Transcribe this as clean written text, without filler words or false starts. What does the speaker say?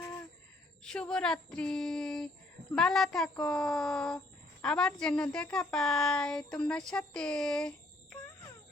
শুভরাত্রি, বালা থাকো, আবার যেন দেখা পাই তোমরা সাথে।